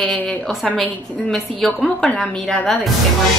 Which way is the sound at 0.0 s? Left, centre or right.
Centre.